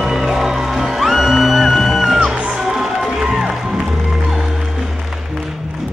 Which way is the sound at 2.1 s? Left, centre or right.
Centre.